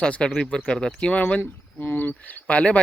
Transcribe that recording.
आजकाल ड्रीपवर करतात किंवा आपण पालेभाज्या.